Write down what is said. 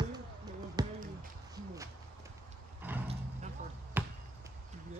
It was very smooth. 10-4.